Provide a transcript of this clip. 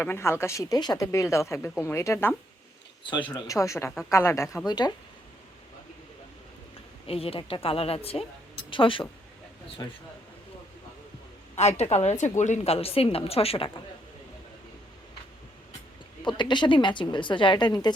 পারবেন হালকা শীতে, সাথে বেল দেওয়া থাকবে কোমরে। এটার দাম 600 টাকা। 600 টাকা। কালার দেখাবো এটার, এই যেটা একটা কালার আছে, 600। 600। আর একটা কালার আছে golden colour, same দাম 600 টাকা। প্রত্যেকটার সাথেই matching bell. So যারা এটা নিতে